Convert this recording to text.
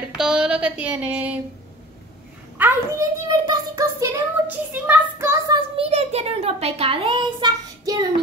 Todo lo que tiene. Ay, miren, divertásicos, tiene muchísimas cosas. Miren, tiene un rompecabezas, tiene un